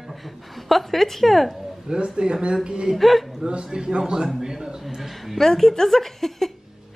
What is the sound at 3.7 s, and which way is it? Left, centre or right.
A man's voice, right.